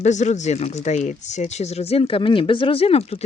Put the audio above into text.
Без родзинок, здається. Чи з родзинками? Ні, без родзинок тут.